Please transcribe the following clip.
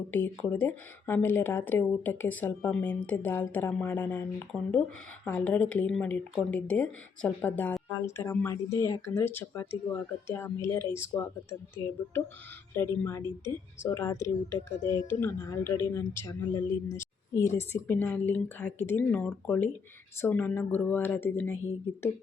Tea ಕುಡಿದೆ. ಆಮೇಲೆ ರಾತ್ರಿ ಊಟಕ್ಕೆ ಸ್ವಲ್ಪ ಮೆಂತ್ಯ ದಾಲ್ ಥರ ಮಾಡೋಣ ಅಂದ್ಕೊಂಡು ಆಲ್ರೆಡಿ ಕ್ಲೀನ್ ಮಾಡಿ ಇಟ್ಕೊಂಡಿದ್ದೆ. ಸ್ವಲ್ಪ ದಾಲ್ ಥರ ಮಾಡಿದ್ದೆ, ಯಾಕಂದರೆ ಚಪಾತಿಗೂ ಆಗುತ್ತೆ, ಆಮೇಲೆ ರೈಸ್ಗೂ ಆಗುತ್ತೆ ಅಂತ ಹೇಳ್ಬಿಟ್ಟು ರೆಡಿ ಮಾಡಿದ್ದೆ. ಸೊ ರಾತ್ರಿ ಊಟಕ್ಕೆ ಅದೇ ಆಯಿತು. ನಾನು ಆಲ್ರೆಡಿ ನನ್ನ ಚಾನಲಲ್ಲಿ ಈ ರೆಸಿಪಿನ ಲಿಂಕ್ ಹಾಕಿದ್ದೀನಿ, ನೋಡ್ಕೊಳ್ಳಿ. ಸೊ ನನ್ನ ಗುರುವಾರದ ದಿನ ಹೀಗಿತ್ತು.